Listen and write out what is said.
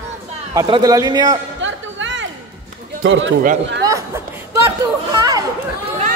Atrás de la línea. Portugal. Portugal. Portugal.